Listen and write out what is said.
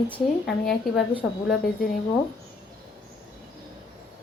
নিচ্ছি। আমি একইভাবে সবগুলো ভেজে নেব।